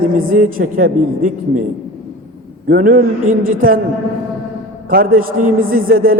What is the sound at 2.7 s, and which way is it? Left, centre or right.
A man's voice, right.